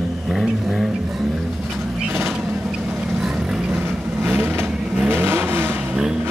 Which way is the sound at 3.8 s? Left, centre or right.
Right.